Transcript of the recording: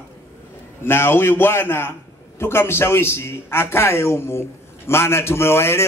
Na huyu bwana tukamshawishi akae humu, maana tumewaelewa.